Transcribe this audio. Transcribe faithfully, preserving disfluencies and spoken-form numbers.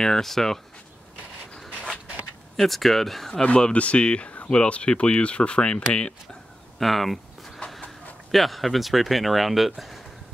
Here, so it's good. I'd love to see what else people use for frame paint. Um, yeah, I've been spray painting around it.